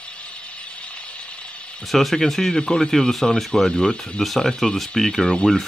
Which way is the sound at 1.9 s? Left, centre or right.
Centre.